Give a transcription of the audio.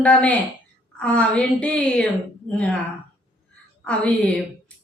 అవేంటి అవి.